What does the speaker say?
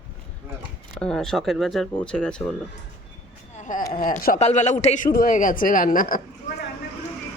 হ্যাঁ, শখের বাজার পৌঁছে গেছে বললো। হ্যাঁ হ্যাঁ, সকালবেলা উঠেই শুরু হয়ে গেছে রান্না।